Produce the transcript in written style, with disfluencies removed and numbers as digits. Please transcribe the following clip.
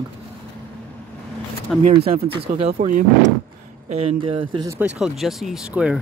I'm here in San Francisco, California, and there's this place called Jessie Square.